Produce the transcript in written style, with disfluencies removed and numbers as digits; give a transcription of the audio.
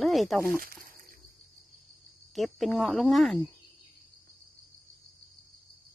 เลยต้องเก็บเป็นเงาะโรงงาน